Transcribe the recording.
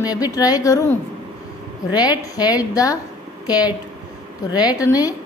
मैं भी ट्राई करूं। Rat held the cat, तो रैट ने।